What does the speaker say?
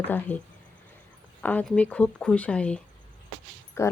आहे. आज मी खूप खुश आहे.